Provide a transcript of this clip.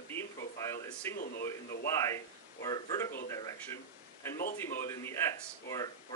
Beam profile is single mode in the Y, or vertical direction, and multimode in the X, or